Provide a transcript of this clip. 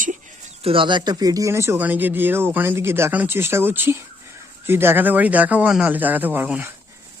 তো দাদা একটা পেটি এনেছে, ওখানে গিয়ে দিয়ে দেবো। ওখানে গিয়ে দেখানোর চেষ্টা করছি, যদি দেখাতে পারি দেখাবো, আর নাহলে দেখাতে পারবো না।